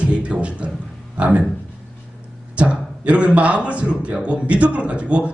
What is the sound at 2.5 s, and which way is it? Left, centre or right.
Speech, right.